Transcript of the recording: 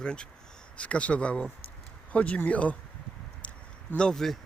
Wręcz skasowało. Chodzi mi o nowy